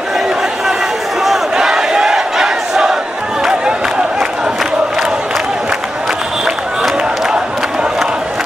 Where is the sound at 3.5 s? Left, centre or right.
Centre.